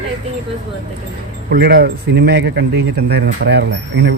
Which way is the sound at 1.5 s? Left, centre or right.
Right.